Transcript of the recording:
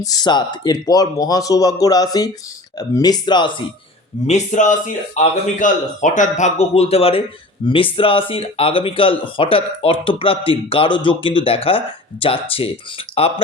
7। এরপর মহাসৌভাগ্য রাশি মেষ রাশি। মেষ রাশির আগামীকাল হঠাৎ ভাগ্য খুলতে পারে। মেষ রাশির আগামীকাল হঠাৎ অর্থপ্রাপ্তির গাঢ় যোগ কিন্তু দেখা যাচ্ছে। আপনার।